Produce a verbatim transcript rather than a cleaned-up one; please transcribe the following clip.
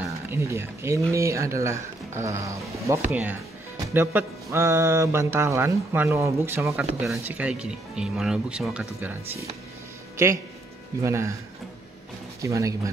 Nah, ini dia. Ini adalah uh, boxnya. Dapat uh, bantalan, manual book sama kartu garansi kayak gini. Nih, manual book sama kartu garansi. Oke, gimana? Gimana gimana?